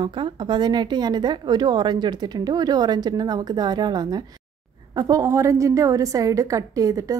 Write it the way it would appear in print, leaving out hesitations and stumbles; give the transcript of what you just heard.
നോക്കാം. അപ്പോൾ അതിനായിട്ട് ഞാനിത് ഒരു ഓറഞ്ച് എടുത്തിട്ടുണ്ട്. ഒരു ഓറഞ്ചിന് നമുക്ക് ധാരാളമാണ്. അപ്പോൾ ഓറഞ്ചിന്റെ ഒരു സൈഡ് കട്ട് ചെയ്തിട്ട്